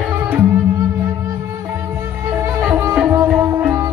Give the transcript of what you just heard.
(no speech)